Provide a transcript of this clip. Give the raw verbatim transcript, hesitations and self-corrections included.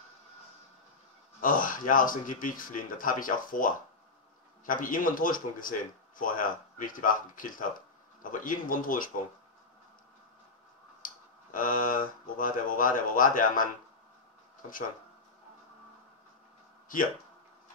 Oh, ja, aus dem Gebiet fliehen, das habe ich auch vor. Ich habe hier irgendwo einen Todessprung gesehen, vorher, wie ich die Wachen gekillt habe. Aber irgendwo ein Todessprung. Äh, wo war der, wo war der, wo war der, Mann? Komm schon. Hier.